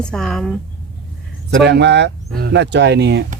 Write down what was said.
3 แสดงว่าน้าจอยนี่